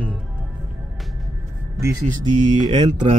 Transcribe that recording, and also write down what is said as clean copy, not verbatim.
This is the entrance.